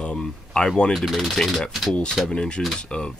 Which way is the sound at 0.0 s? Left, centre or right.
Left.